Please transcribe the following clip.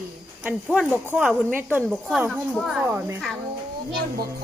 อันพ่นบกข้อคุณแม่ต้นบกข้อห่มบกข้อแม่ ข้าง เฮียนบก